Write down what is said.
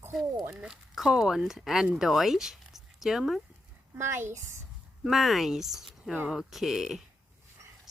Corn. Corn. And Deutsch, German? Mais. Mais. Okay.